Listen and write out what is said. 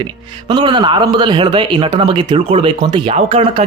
ಬಂಧುಗಳು, ನಾನು ಆರಂಭದಲ್ಲಿ ಹೇಳಿದೆ ಈ ನಟನ ಬಗ್ಗೆ ತಿಳ್ಕೊಳ್ಬೇಕು ಅಂತ. ಯಾವ ಕಾರಣಕ್ಕಾಗಿ?